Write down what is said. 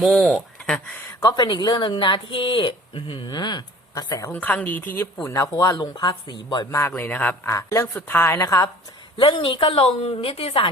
ก็เป็นอีกเรื่องหนึ่งนะที่ กระแสค่อนข้างดีที่ญี่ปุ่นนะ เพราะว่าลงภาพสีบ่อยมากเลยนะครับ อ่ะ เรื่องสุดท้ายนะครับ เรื่องนี้ก็ลงนิตยสาร